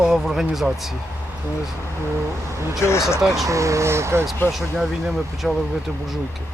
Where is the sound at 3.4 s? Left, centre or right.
Right.